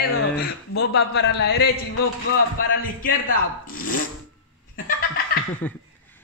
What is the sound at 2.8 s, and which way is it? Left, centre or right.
Speech, left.